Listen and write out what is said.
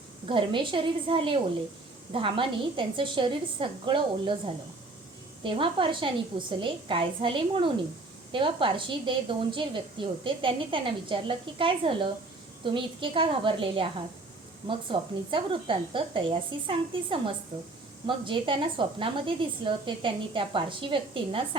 घर्मे शरीर झाले ओले. घामानी त्यांचं शरीर सगळं ओलं झालं. तेव्हा पारशानी पुसले काय झाले म्हणून. तेव्हा पारशी ते दोन जे व्यक्ती होते त्यांनी त्यांना विचारलं की काय झालं, तुम्ही इतके का घाबरलेले आहात? मग स्वप्नीचा वृत्तांत तयासी सांगती समस्त. मग जे त्यांना स्वप्नामध्ये दिसलं ते त्यांनी त्या पारशी व्यक्तींना.